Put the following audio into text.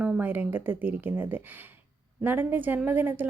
രംഗത്തെത്തിയിരിക്കുന്നത്. നടന്റെ ജന്മദിനത്തിൽ.